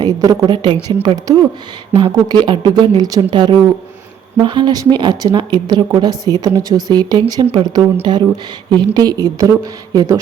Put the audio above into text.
ఇద్దరు కూడా టెన్షన్ పడుతూ నాగుకి అడ్డుగా నిల్చుంటారు. మహాలక్ష్మి, అర్చన ఇద్దరు కూడా సీతను చూసి టెన్షన్ పడుతూ ఉంటారు. ఏంటి ఇద్దరు ఏదో